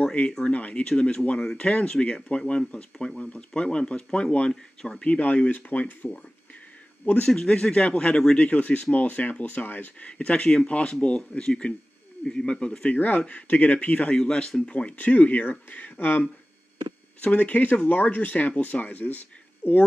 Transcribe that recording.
8, or 9. Each of them is 1 out of 10, so we get 0.1 plus 0.1 plus 0.1 plus 0.1, so our p-value is 0.4. Well, this example had a ridiculously small sample size. It's actually impossible, as you might be able to figure out, to get a p-value less than 0.2 here. So in the case of larger sample sizes, or